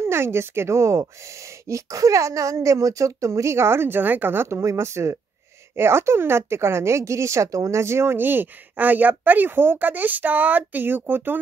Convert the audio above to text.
ないんですけど、いくらなんでもちょっと無理があるんじゃないかなと思います。後になってからね、ギリシャと同じように、あ、やっぱり放火でしたっていうこと。